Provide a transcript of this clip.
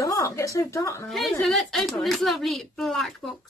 Dark. It's so dark now. Okay, so let's open this lovely black box.